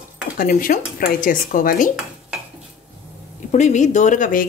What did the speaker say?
ఒక నిమిషం ఫ్రై చేసుకోవాలి. ఇప్పుడు ఇవి దోరగా వేగి.